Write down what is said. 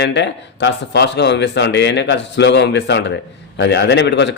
అంటే కాస్త ఫాస్ట్గా పంపిస్తూ ఉంటుంది, ఇదైనా కాస్త స్లోగా పంపిస్తూ ఉంటుంది. అదనే పెట్టుకోవచ్చు.